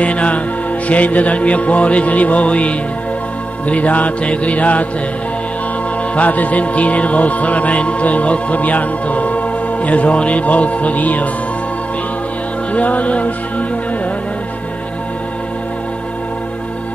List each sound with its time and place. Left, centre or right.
0.0 s music: left
6.1 s music: left
12.7 s music: left